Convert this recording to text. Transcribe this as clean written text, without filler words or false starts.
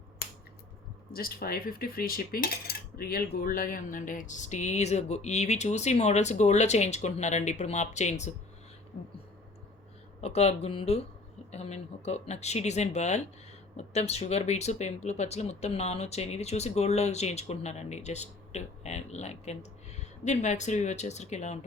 Just 550 free shipping. Real gold లాగే ఉందండి. Just ఈజీగా ఇవి చూసి మోడల్స్ గోల్డ్లో చేయించుకుంటున్నారండి ఇప్పుడు. మాప్ చైన్స్, ఒక గుండు, I mean ఒక నక్షి డిజైన్ బాల్, మొత్తం షుగర్ బీడ్స్, పెంపులు, పచ్చలు, మొత్తం నాను చైన్. ఇది చూసి గోల్డ్లో చేయించుకుంటున్నారండి. జస్ట్ లైక్ ఎంత. దీని back side view వచ్చేసరికి ఇలా ఉంటుంది.